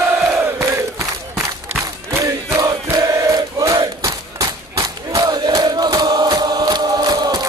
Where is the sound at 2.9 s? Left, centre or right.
Right.